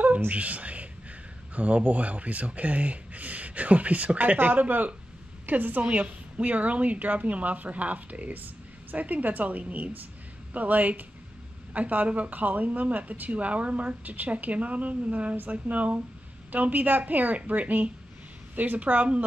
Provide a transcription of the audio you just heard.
I'm just like, oh boy, I hope he's okay. I hope he's okay. I thought about, because it's only we are only dropping him off for half days. So I think that's all he needs. But like, I thought about calling them at the 2-hour mark to check in on him, and then I was like, no, don't be that parent, Brittany. If there's a problem,